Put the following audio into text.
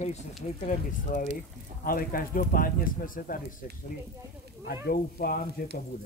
Se Šlitrem mysleli, ale každopádně jsme se tady sešli a doufám, že to bude.